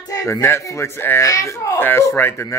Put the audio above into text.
The Netflix ad. That's right. The